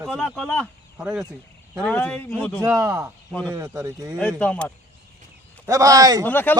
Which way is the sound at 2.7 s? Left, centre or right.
Right.